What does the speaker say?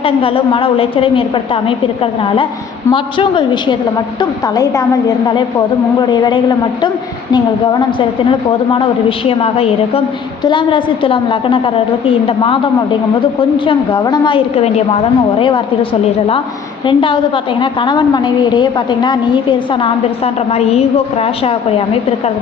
பதட்டங்களும் மன உளைச்சலையும் ஏற்படுத்த அமைப்பு இருக்கிறதுனால மற்றவங்கள் விஷயத்தில் மட்டும் தலையிடாமல் இருந்தாலே போதும். உங்களுடைய வேலைகளை மட்டும் நீங்கள் கவனம் செலுத்தினால் போதுமான ஒரு விஷயமாக இருக்கும். துலாம் ராசி துலாம் லக்னக்காரர்களுக்கு இந்த மாதம் அப்படிங்கும்போது கொஞ்சம் கவனமாக இருக்க வேண்டிய மாதம்னு ஒரே வார்த்தையில் சொல்லிடலாம். ரெண்டாவது பார்த்தீங்கன்னா கணவன் மனைவி இடையே பார்த்தீங்கன்னா நீ பெருசா நான் பெருசான்ற மாதிரி ஈகோ கிராஷ் ஆகக்கூடிய அமைப்பு இருக்கிறதுனால.